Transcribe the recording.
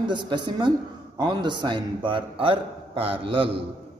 The specimen on the sine bar are parallel.